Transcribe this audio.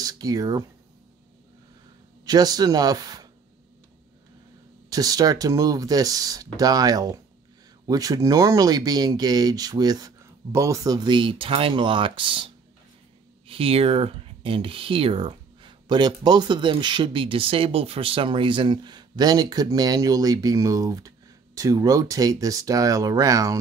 Gear just enough to start to move this dial, which would normally be engaged with both of the Timelocks here and here. But if both of them should be disabled for some reason, then it could manually be moved to rotate this dial around.